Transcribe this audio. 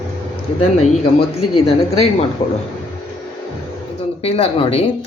ಇದನ್ನು ಈಗ ಮೊದಲಿಗೆ ಇದನ್ನು ಗ್ರೈಂಡ್ ಮಾಡಿಕೊಳ್ಳುವ. ಇದೊಂದು ಪೀಲರ್ ನೋಡಿ.